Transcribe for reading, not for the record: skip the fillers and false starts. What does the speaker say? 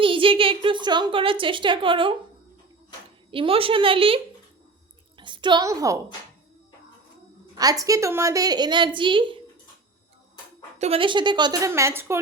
নিজেকে একটু স্ট্রং করার চেষ্টা করো, ইমোশনালি স্ট্রং হও। আজকে তোমাদের এনার্জি তোমাদের সাথে কতটা ম্যাচ।